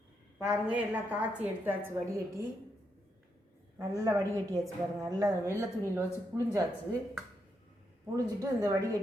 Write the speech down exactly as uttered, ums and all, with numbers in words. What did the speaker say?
பாருங்கள், எல்லாம் காய்ச்சி எடுத்தாச்சு. வடிகட்டி நல்லா வடிகட்டியாச்சு பாருங்கள். நல்லா வெள்ளை துணியில் வச்சு புழிஞ்சாச்சு. புழிஞ்சிட்டு இந்த வடிகட்டி.